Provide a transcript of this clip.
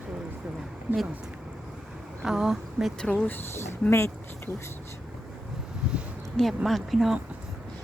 เม อ๋อเมโทรสเมโทรส เงียบมากพี่น้อง